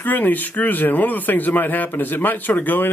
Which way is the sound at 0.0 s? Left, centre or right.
Left.